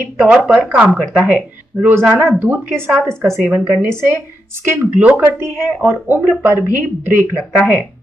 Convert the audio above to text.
तौर पर काम करता है। रोजाना दूध के साथ इसका सेवन करने से स्किन ग्लो करती है और उम्र पर भी ब्रेक लगता है।